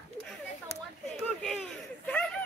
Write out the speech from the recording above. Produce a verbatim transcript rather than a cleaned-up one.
Forget the one thing. Cookies.